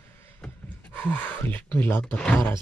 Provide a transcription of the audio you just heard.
Let me lock the car as.